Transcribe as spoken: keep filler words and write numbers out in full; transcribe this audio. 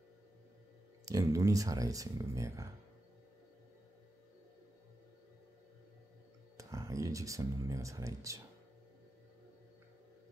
얘는 눈이 살아있어요. 눈매가 다 일직선 눈매가 살아있죠.